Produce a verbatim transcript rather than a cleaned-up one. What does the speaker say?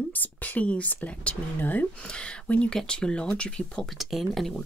Please let me know. When you get to your lodge, if you pop it in, and it will